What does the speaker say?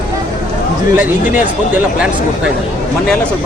Engineers ಬಂದು ಎಲ್ಲ plans ಕೊಡ್ತಾ ಇದ್ದಾರೆ. ಮೊನ್ನೆ ಎಲ್ಲ ಸ್ವಲ್ಪ.